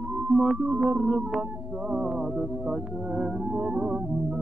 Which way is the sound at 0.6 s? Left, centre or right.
Right.